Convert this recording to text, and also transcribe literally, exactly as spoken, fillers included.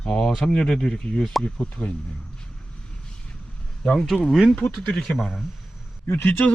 아, 삼 열에도 이렇게 USB 포트가 있네요. 양쪽에 웬 포트들이 이렇게 많아요? 이 뒷좌석.